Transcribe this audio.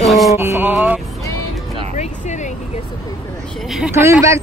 Breaks it and he gets to pay for that shit. Coming back.